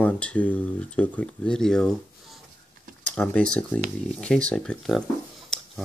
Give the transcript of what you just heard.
Want to do a quick video on basically the case I picked up.